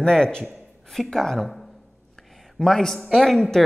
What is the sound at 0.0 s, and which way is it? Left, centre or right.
Speech, left.